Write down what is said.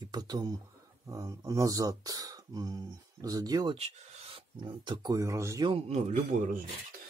И потом назад заделать такой разъем, ну, любой разъем.